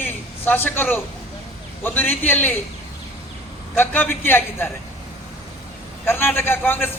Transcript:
ಶಾಸಕರು ಒಂದು ರೀತಿಯಲ್ಲಿ ಕಕ್ಕಾಬಿಕ್ಕಿಯಾಗಿದ್ದಾರೆ. ಕರ್ನಾಟಕ ಕಾಂಗ್ರೆಸ್.